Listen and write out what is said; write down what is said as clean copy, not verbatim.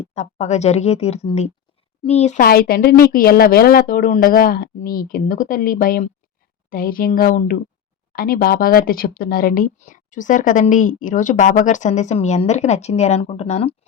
తప్పక జరిగే తీరుతుంది. నీ సాయి తండ్రి నీకు ఎల్లవేళలా తోడు ఉండగా నీకెందుకు తల్లి భయం? ధైర్యంగా ఉండు అని బాబాగారితో చెప్తున్నారండి. చూశారు కదండి, ఈరోజు బాబాగారి సందేశం మీ అందరికీ నచ్చింది అని అనుకుంటున్నాను.